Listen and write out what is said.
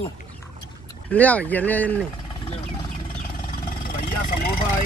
ले आओ भैया, ले आओ। भैया समोसा।